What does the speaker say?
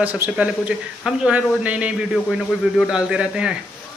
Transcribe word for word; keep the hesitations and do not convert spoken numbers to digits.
सबसे पहले पहुँचे। हम जो है रोज़ नई नई वीडियो कोई ना कोई वीडियो डालते रहते हैं।